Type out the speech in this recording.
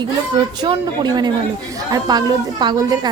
এগুলো প্রচণ্ড পরিমাণে ভালো। আর পাগলদের।